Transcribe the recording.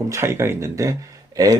차이가 있는데.